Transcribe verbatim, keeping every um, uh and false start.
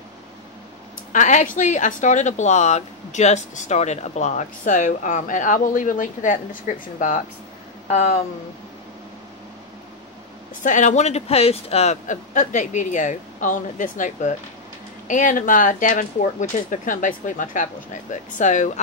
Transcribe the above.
I actually, I started a blog, just started a blog. So, um, and I will leave a link to that in the description box. Um, so, and I wanted to post a, a update video on this notebook and my Davenport, which has become basically my traveler's notebook. So